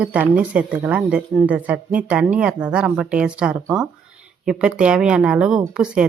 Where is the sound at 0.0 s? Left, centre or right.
Centre.